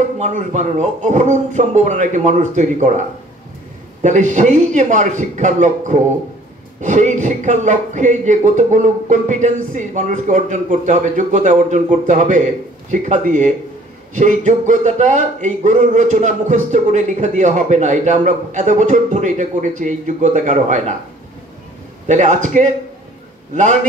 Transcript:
মানুষ বানানো, অফুরন্ত সম্ভাবনার একটি মানুষ তৈরি করা। তাহলে সেই যে মার শিক্ষার লক্ষ্য, সেই শিক্ষার লক্ষ্যে যে কতগুলো কম্পিটেন্সি মানুষকে অর্জন করতে হবে, যোগ্যতা অর্জন করতে হবে শিক্ষা দিয়ে, সেই যোগ্যতাটা এই গরুর রচনা মুখস্থ করে লেখা দিয়ে হবে না। এটা আমরা এত বছর ধরে এটা করেছি, এই যোগ্যতা কারো হয় না। তাহলে আজকে লার্নিং।